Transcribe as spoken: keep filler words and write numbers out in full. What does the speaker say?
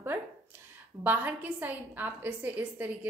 पर बाहर के साइड आप इसे इस तरीके।